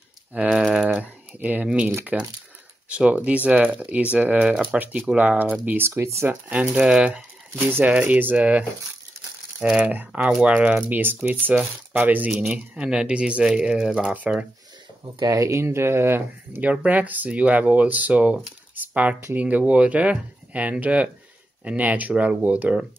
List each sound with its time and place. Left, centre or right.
0.3 s speech: right
0.6 s typing: centre
0.8 s a sound: right
2.1 s speech: right
5.8 s speech: right
6.8 s speech: centre
7.1 s a sound: centre
8.1 s speech: right
12.4 s speech: centre
15.2 s speech: right
16.6 s speech: right